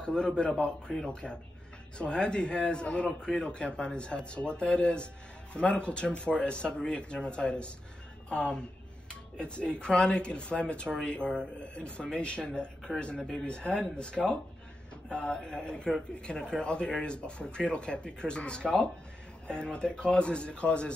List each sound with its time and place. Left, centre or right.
0.0 s a man's voice: centre